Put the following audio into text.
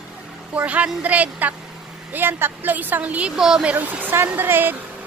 400, ayan, tatlo 1,000, merong 600.